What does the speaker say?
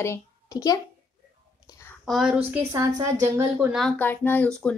ठीक है। और उसके साथ साथ जंगल को ना काटना, उसको।